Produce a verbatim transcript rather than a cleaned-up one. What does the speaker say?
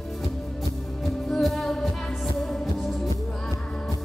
For our passage to ride.